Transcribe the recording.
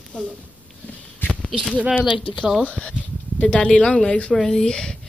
Hold on. This is what I like to call the daddy long legs, where the